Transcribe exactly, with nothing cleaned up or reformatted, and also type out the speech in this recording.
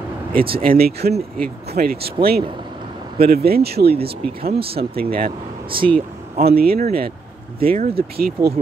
It's, and they couldn't quite explain it. But eventually this becomes something that, see, on the internet, they're the people who